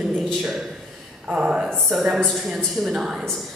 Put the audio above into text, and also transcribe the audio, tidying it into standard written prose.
Nature. So that was transhumanized.